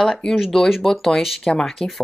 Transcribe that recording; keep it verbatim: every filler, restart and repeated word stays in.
E os dois botões que a marca informa.